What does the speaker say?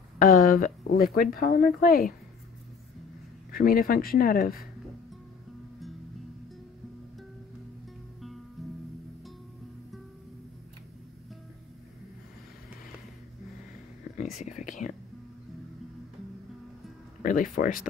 of liquid polymer clay for me to function out of. Let me see if I can't really force the